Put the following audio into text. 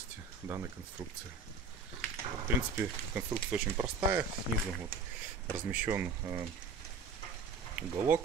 Данной конструкции. В принципе, конструкция очень простая. Снизу вот размещен уголок.